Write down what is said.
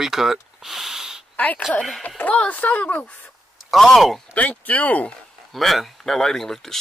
Recut. I could. Whoa, sunroof. Oh, thank you. Man, that lighting looked.